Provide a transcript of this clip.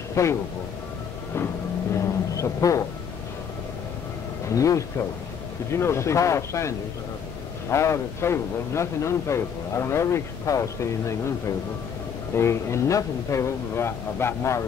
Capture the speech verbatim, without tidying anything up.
Favorable uh, support and youth coach. Did you know For Carl Sanders, uh-huh. All of it favorable, nothing unfavorable. I don't ever recall seeing anything unfavorable. They, and nothing favorable about, about Marvin.